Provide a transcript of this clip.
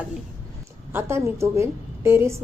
लागली. आता मी तो वेल टेरेस.